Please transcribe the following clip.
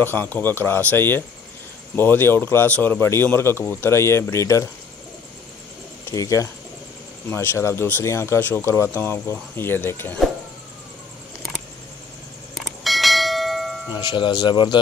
आँखों का क्रॉस है ये, बहुत ही आउट क्लास और बड़ी उम्र का कबूतर है ये, ब्रीडर, ठीक है। माशाल्लाह अब दूसरी आँख का शो करवाता हूँ आपको, ये देखें माशाल्लाह ज़बरदस्त।